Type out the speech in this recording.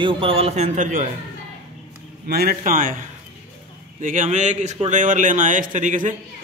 ये ऊपर वाला सेंसर जो है, मैग्नेट कहाँ है? देखिए हमें एक स्क्रू ड्राइवर लेना है इस तरीके से।